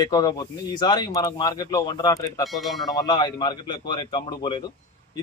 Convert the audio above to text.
ఎక్కువగా పోతుంది. ఈసారి మనకు మార్కెట్లో wonder hot rate తక్కువగా ఉండడం వల్ల ఇది మార్కెట్లో ఎక్కువ రేట్ అమ్ముడు పోలేదు.